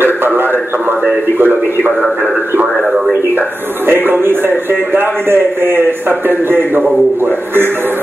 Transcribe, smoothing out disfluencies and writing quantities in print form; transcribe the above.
Per parlare insomma di quello che si fa durante la settimana e la domenica. Ecco mister, c'è Davide che sta piangendo comunque.